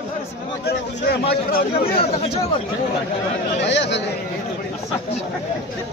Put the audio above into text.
Поехали.